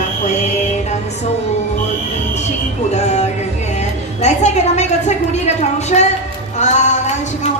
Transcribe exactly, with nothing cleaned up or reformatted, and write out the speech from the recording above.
会咱所有辛苦的人员，来再给他们一个最鼓励的掌声啊！咱希望。